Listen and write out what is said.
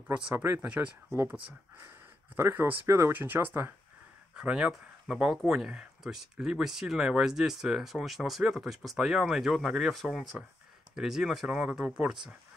Просто сопреть, начать лопаться. Во-вторых, велосипеды очень часто хранят на балконе. То есть либо сильное воздействие солнечного света, то есть постоянно идет нагрев солнца. Резина все равно от этого портится.